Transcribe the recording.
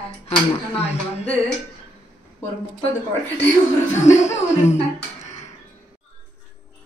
ஆமாம். நான் இது வந்து ஒரு 30 கொழுக்கட்டை உருட்டினேன்.